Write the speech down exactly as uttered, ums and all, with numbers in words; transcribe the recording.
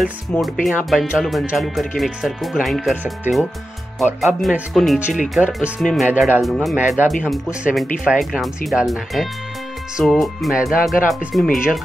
Mode पे आप बंद चालू बंद चालू करके मिक्सर को ग्राइंड कर सकते हो। और अब मैं इसको नीचे लेकर उसमें मैदा डाल दूंगा। मैदा भी हमको पचहत्तर ग्राम्स ही डालना है। सो, मैदा अगर आप इसमें मेजर।